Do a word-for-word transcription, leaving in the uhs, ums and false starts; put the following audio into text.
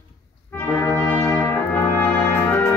(no speech)